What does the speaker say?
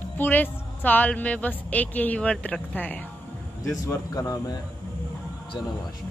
पूरे साल में बस एक यही व्रत रखता है, जिस व्रत का नाम है जन्माष्टमी।